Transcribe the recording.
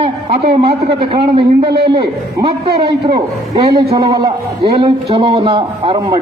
ಅಥವಾ ಮಾತುಕತೆ ಕಾರಣದ ಹಿನ್ನೆಲೆಯಲ್ಲಿ ಮತ್ತೆ ರೈತರು ದೆಹಲಿ ಚಲೋವನ್ನ ಆರಂಭ.